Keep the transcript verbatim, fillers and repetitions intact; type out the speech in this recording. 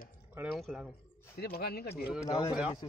खड़े हूँ खिला रहा हूँ। तेरे भगवान नहीं कर दिया।